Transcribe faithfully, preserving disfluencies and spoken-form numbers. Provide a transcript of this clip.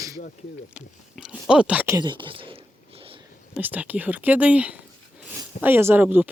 Отак кидай, кидай. Ось так Ігор кидає. А я зараз буду.